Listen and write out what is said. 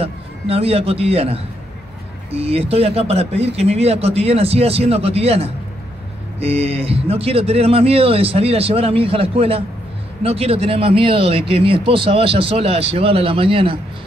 Una vida cotidiana. Y estoy acá para pedir que mi vida cotidiana siga siendo cotidiana. No quiero tener más miedo de salir a llevar a mi hija a la escuela. No quiero tener más miedo de que mi esposa vaya sola a llevarla a la mañana.